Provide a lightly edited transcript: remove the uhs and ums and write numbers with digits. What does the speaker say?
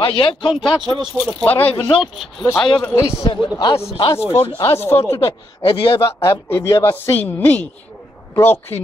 I have contact, Tell us what the problem but I have not. I have listen. As for today, have you ever seen me blocking?